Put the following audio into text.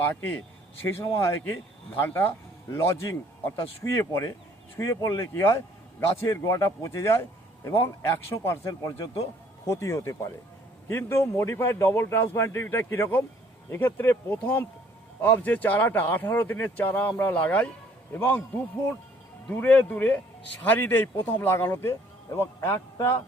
পাকে সেই সময় হয় কি, ধানটা লজিং অর্থাৎ শুয়ে পড়ে। শুয়ে পড়লে কি হয়, গাছের গোড়াটা পচে যায় এবং 100% পর্যন্ত ক্ষতি হতে পারে। কিন্তু মডিফাইড ডবল ট্রান্সপ্লান্টিংটা কীরকম, এক্ষেত্রে প্রথম যে চারাটা 18 দিনের চারা আমরা লাগাই এবং 2 ফুট দূরে দূরে সারি দেই প্রথম লাগানোতে, এবং একটা